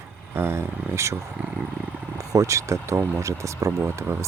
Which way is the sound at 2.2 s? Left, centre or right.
Right.